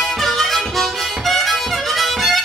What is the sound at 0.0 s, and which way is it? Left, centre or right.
Harmonica, centre.